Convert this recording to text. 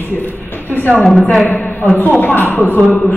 界。就像我们在作画或者说。